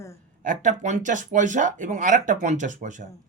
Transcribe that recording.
একটা 50 পয়সা এবং আর একটা 50 পয়সা।